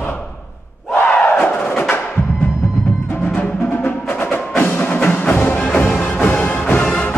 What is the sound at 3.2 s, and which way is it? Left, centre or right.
Music, left.